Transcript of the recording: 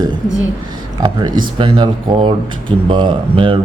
জি। আপনার spinal cord কিংবা।